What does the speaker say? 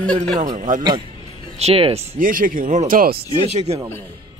Verdin amına. Hadi lan. Cheers. Niye çekiyorsun oğlum? Toast. Niye çekiyorsun amına?